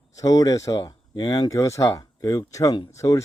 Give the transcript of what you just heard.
서울에서 영양교사, 교육청, 서울.